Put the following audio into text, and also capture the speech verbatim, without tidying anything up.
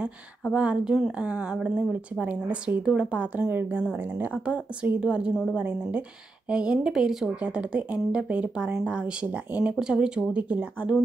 അപ്പോൾ അർജുൻ അവിടെ നിന്ന് വിളിച്ച് പറയുന്നുണ്ട്, ശ്രീതു ഇവിടെ പാത്രം കഴുകുക എന്ന് പറയുന്നുണ്ട്. അപ്പോൾ ശ്രീതു അർജുനോട് പറയുന്നുണ്ട്, എന്റെ പേര് ചോദിക്കാത്തടത്ത് എന്റെ പേര് പറയേണ്ട ആവശ്യമില്ല, എന്നെക്കുറിച്ച് അവർ ചോദിക്കില്ല, അതുകൊണ്ട്.